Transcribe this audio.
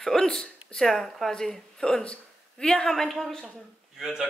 Für uns. Ist ja quasi für uns. Wir haben ein Tor geschossen. Julian sagt.